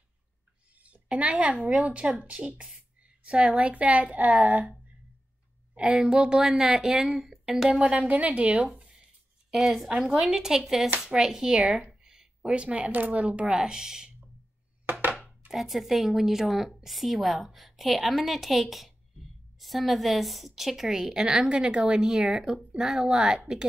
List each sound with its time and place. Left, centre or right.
0.7 s a sound: right
1.0 s a child's voice: right
5.9 s a woman's voice: centre
7.0 s a woman's voice: centre
7.8 s a woman's voice: right
9.5 s a woman's voice: centre
9.8 s a woman's voice: centre
11.9 s a sound: centre
12.4 s a woman's voice: right
13.5 s a woman's voice: centre
14.9 s a sound: right
15.1 s chopping: right
15.5 s a woman's voice: centre